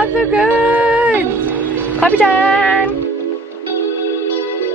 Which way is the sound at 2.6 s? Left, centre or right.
Left.